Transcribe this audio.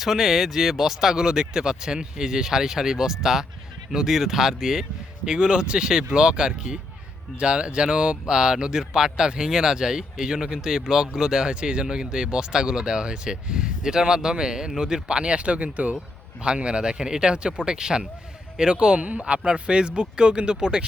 পিছনে যে বস্তাগুলো দেখতে পাচ্ছেন, এই যে সারি সারি বস্তা নদীর ধার দিয়ে, এগুলো হচ্ছে সেই ব্লক আর কি, যেন নদীর পাড়টা ভেঙে না যায়, এই জন্য কিন্তু এই ব্লকগুলো দেওয়া হয়েছে, এই জন্য কিন্তু এই বস্তাগুলো দেওয়া হয়েছে, যেটার মাধ্যমে নদীর পানি আসলেও কিন্তু ভাঙবে না। দেখেন, এটা হচ্ছে প্রোটেকশান। এরকম আপনার ফেসবুককেও কিন্তু প্রোটেকশন।